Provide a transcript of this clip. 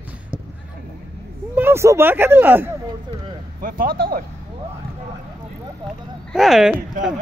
Mas o sovaco é de lá. Foi falta hoje? É.